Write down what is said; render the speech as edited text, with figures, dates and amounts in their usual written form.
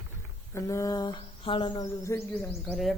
અને 9:30 જેવું થઈ ગયું છે અને ઘરે.